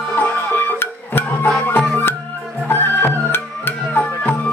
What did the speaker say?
(no speech)